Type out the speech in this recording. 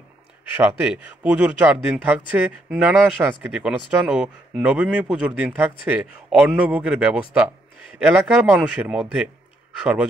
সাথে পুজোর 4 দিন থাকছে নানা সাংস্কৃতিক অনুষ্ঠান ও নবমী পুজোর দিন থাকছে অন্নভোগের ব্যবস্থা। এলাকার মানুষের মধ্যে।